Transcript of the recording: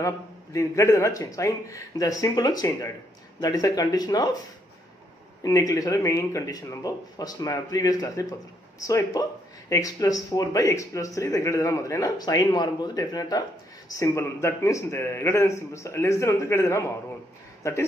Greater than change, sign இந்த சிம்பிளும் change ஆகிடும். That is a condition of inequality, main condition நம்ம first previous கிளாஸ்லேயே பார்த்துருக்கோம். So இப்போ x plus 4 by x plus 3 இது greater than மாறும். ஏன்னா சைன் மாறும்போது டெஃபினட்டாக சிம்பிளும், that means இந்த greater than simple less than வந்து கிரேட்டர் தெனாக மாறும். That is.